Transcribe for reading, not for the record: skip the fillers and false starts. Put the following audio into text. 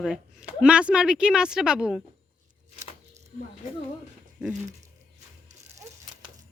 মাছ মারবি? কি মাছ রে বাবু?